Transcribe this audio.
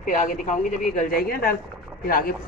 फिर आगे दिखाऊंगी जब ये गल जाएगी ना दाल, फिर आगे।